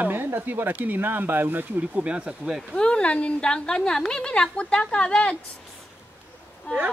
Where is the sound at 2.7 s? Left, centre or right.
Centre.